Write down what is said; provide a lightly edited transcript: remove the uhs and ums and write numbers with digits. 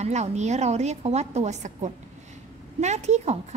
เหล่านี้เราเรียกเขาว่าตัวสะกด หน้าที่ของเขา